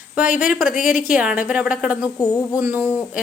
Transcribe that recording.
അപ്പോൾ ഇവർ പ്രതികരിക്കുകയാണ്, ഇവരവിടെ കിടന്ന് കൂവുന്നു.